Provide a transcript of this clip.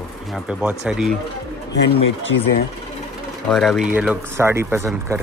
यहाँ पे बहुत सारी हैंडमेड चीज़ें हैं और अभी ये लोग साड़ी पसंद कर।